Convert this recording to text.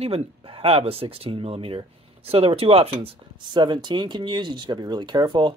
Even have a 16 millimeter. So there were two options. 17 can use, you just gotta be really careful.